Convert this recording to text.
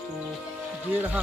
तो ये रहा।